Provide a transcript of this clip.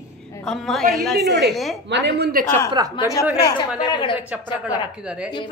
ಅಮ್ಮ ಎಲ್ಲ ಇಲ್ಲಿ ನೋಡಿ, ಮನೆ ಮುಂದೆ ಚಪ್ರ, ಗಂಡು ಹೆಣ್ಣು ಮನೆ ಮುಂದೆ ಚಪ್ರಗಳು ಹಾಕಿದ್ದಾರೆ.